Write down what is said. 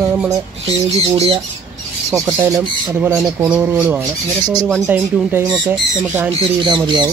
നമ്മൾ ഏജ് കൂടിയ കൊക്കട്ടയിലും അതുപോലെ തന്നെ കൊണൂറുകളുമാണ്. അന്നേരം ഒരു 1 ടൈം 2 ടൈമൊക്കെ നമുക്ക് ഹാൻഡ് ഫീഡ് ചെയ്താൽ മതിയാവും.